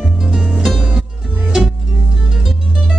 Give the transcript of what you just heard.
(no speech)